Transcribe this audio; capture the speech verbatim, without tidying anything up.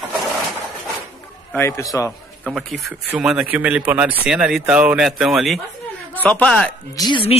Aí, pessoal, estamos aqui filmando aqui o Meliponário Cena ali, tá o Netão ali. Só pra desmistificar.